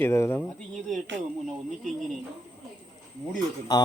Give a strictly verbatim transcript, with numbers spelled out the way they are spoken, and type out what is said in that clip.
അത് ഇങ്ങനെ ഇട്ട് പിന്നെ ഒന്നിച്ചിങ്ങനെ മൂടി വെക്കണം.